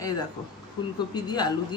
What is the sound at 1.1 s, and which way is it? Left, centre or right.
Speech, centre.